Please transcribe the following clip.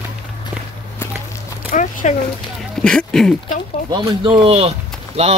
Ah, chegamos. Tão pouco. Vamos no... Lá.